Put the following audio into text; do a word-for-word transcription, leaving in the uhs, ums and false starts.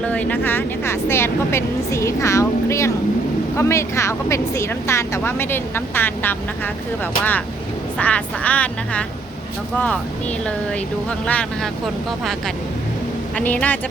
เลยนะคะเนี่ยค่ะ sand ก็เป็นสีขาวเกลี้ยง ก็ไม่ขาวก็เป็นสีน้ำตาล แต่ว่าไม่ได้น้ำตาลดำนะคะ คือแบบว่าสะอาดสะอ้านนะคะ แล้วก็นี่เลยดูข้างล่างนะคะ คนก็พากัน อันนี้น่าจะ